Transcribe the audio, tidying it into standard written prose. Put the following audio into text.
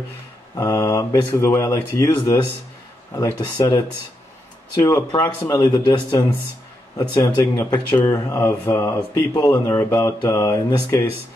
Basically, the way I like to use this, I like to set it to approximately the distance. Let's say I'm taking a picture of people, and they're about, in this case,